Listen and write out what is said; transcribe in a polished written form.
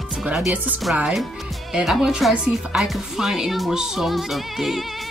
So go down there, subscribe, and I'm gonna try to see if I can find any more songs of Dave.